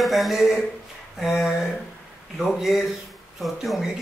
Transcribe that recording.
पहले लोग ये सोचते होंगे कि।